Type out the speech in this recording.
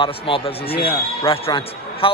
Lot of small businesses, restaurants. How